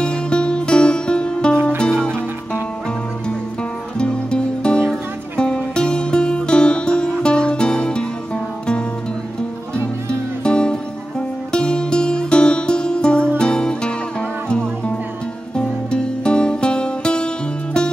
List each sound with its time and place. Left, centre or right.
0.0 s music: centre
4.0 s music: centre
10.4 s music: centre